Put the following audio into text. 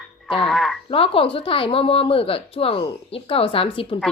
จ้า รอโค้งสุดท้ายมอๆ มื้อก็ช่วง 29 30 พุ้นติ